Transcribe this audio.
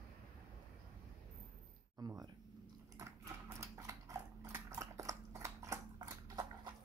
Amore.